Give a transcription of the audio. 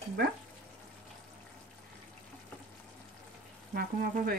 बा। माखौ माखौ।